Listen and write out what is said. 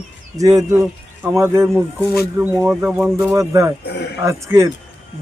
যেহেতু আমাদের মুখ্যমন্ত্রী মমতা বন্দ্যোপাধ্যায় আজকের।